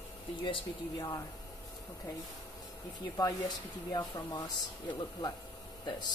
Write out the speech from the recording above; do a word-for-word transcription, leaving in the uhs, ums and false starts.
The U S B D V R. Okay, if you buy U S B D V R from us, it looks like this.